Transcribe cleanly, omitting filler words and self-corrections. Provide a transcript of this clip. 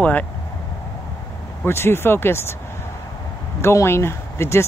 What? We're too focused going the distance.